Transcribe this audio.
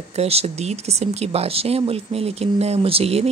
तक शदीद किस्म की बारिशें हैं मुल्क में, लेकिन मुझे ये नहीं।